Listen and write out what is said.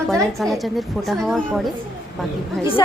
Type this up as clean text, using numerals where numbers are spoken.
গলার কালাচাঁদের ফোঁটা হওয়ার পরে বাকি ভাইদের।